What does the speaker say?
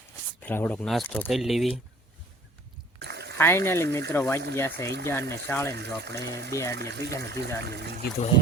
પેલા થોડોક નાસ્તો કરી લેવી. ફાઇનલી મિત્રો, વાગી ગયા છે 11:40. જો આપણે બે આડિયા થઈ ગયા ને ત્રીજા આડિયા લઈ કીધું છે.